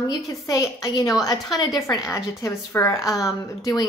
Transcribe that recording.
You could say, you know, a ton of different adjectives for doing